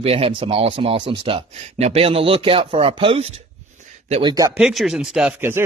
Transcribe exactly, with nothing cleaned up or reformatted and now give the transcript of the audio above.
Be having some awesome, awesome stuff. Now be on the lookout for our post that we've got pictures and stuff, 'cause there's